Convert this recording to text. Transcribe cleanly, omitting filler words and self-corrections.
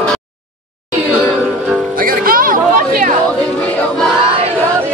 I gotta get. Oh, fuck yeah.